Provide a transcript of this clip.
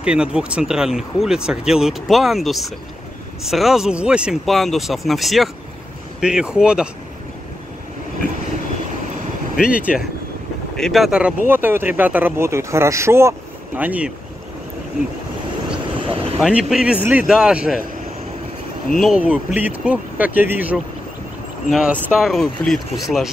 И на двух центральных улицах делают пандусы. Сразу 8 пандусов на всех переходах. Видите? Ребята работают, ребята работают хорошо. Они привезли даже новую плитку, как я вижу. Старую плитку сложили.